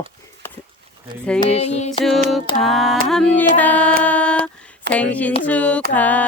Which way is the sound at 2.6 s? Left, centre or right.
Centre.